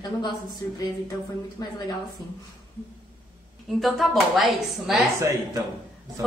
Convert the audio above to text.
Eu não gosto de surpresa, então foi muito mais legal assim. Então tá bom, é isso, né? É isso aí, então.